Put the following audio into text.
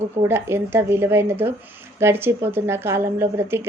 కూడా ఎంత విలువైనదో గడిచిపోతున్న కాలంలో ప్రతి.